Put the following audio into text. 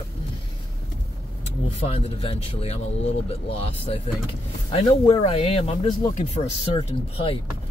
We'll find it eventually. I'm a little bit lost, I think. I know where I am. I'm just looking for a certain pipe.